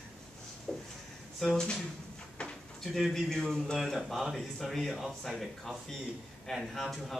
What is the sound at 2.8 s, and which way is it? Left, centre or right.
Speech, centre.